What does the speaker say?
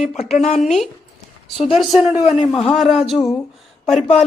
పట్టణాన్ని సుదర్శనుడు అనే మహారాజు.